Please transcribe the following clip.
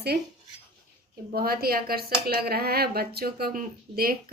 से। बहुत ही आकर्षक लग रहा है, बच्चों को देख।